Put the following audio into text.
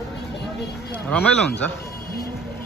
रमाइलो हुन्छ।